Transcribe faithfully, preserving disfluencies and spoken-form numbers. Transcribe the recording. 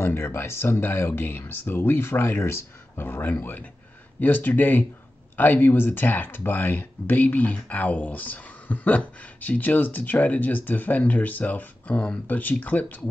Calendar by Sundial Games, the Leaf Riders of Wrenwood. Yesterday, Ivy was attacked by baby owls. She chose to try to just defend herself, um, but she clipped